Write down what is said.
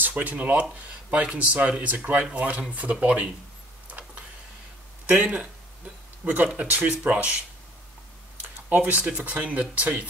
Sweating a lot, baking soda is a great item for the body. Then we've got a toothbrush. Obviously for cleaning the teeth.